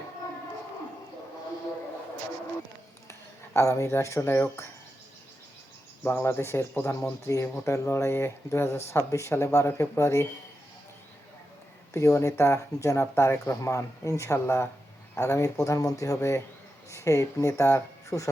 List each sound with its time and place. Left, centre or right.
3.1 s a sound: left
6.0 s speech: left
11.9 s speech: left